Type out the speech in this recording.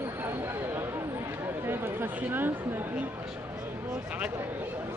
Votre silence ne dit.